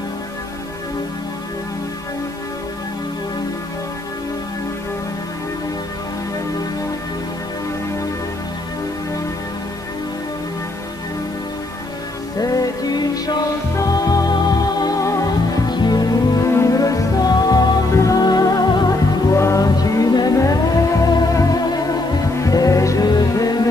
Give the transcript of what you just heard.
C'est une chanson qui nous ressemble. Toi tu m'aimais et je t'aimais.